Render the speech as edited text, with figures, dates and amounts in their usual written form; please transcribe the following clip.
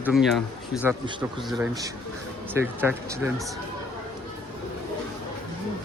Ya 169 liraymış sevgili takipçilerimiz.